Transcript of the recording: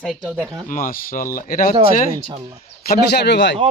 সাইডটাও দেখান। মাশাআল্লাহ, এটা হচ্ছে ইনশাআল্লাহ 26 আসবে ভাই।